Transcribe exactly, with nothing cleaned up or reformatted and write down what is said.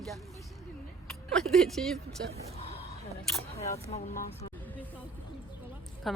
Ben de şey yapacağım. Evet, hayatıma bundan sonra.